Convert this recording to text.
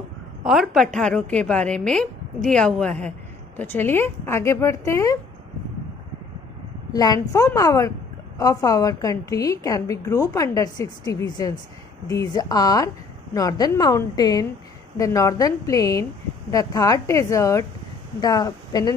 और पठारों के बारे में दिया हुआ है। तो चलिए आगे बढ़ते हैं। Landform of our country can be grouped under 6 divisions. These are Northern Mountain, the Northern Plain, the Thar Desert, the